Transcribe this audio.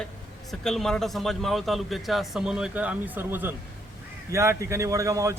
सकल मराठा समाज मावळ तालुक्याच्या समन्वयक आम्ही सर्वजण या ठिकाणी वडगाव मावळ.